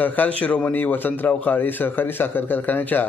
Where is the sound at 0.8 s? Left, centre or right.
Left.